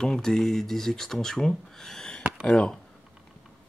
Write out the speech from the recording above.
Donc des extensions. Alors,